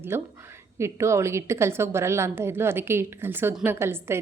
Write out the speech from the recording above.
ಇದ್ಲು. ಹಿಟ್ಟು ಅವಳಿಗೆ ಹಿಟ್ಟು ಕಲ್ಸೋಕೆ ಬರಲ್ಲ ಅಂತ ಇದ್ಲು, ಅದಕ್ಕೆ ಹಿಟ್ಟು ಕಲಸೋದನ್ನ ಕಲಿಸ್ತಾ.